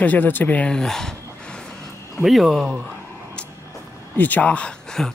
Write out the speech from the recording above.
现在这边没有一家。